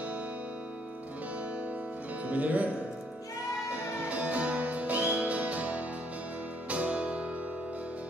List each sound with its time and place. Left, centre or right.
2.2 s speech: right
3.7 s music: right